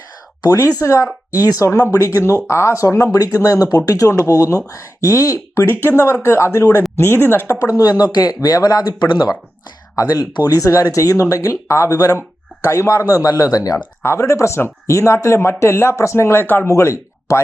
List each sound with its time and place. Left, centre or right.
0.8 s speech: left
2.0 s speech: left
6.2 s speech: left
7.6 s speech: left
9.9 s speech: left
12.6 s speech: left
13.1 s speech: left
14.0 s speech: left
16.6 s speech: left